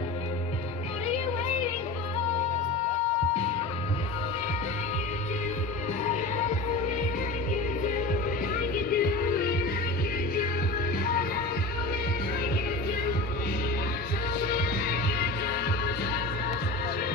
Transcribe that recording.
What are you waiting for? Love me like you do, love me like you do, like you do, like you do, love me like you do, touch me like you do, touch me.